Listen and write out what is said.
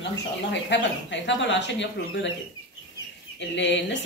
الله ما شاء الله هيتهبلوا هيتهبلوا عشان ياكلوا البيضة كده. الناس.